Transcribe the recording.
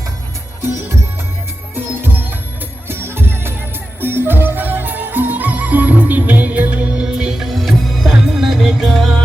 ಹುಣ್ಣಿಮೆಯಲ್ಲಿ ತಣ್ಣನೆ.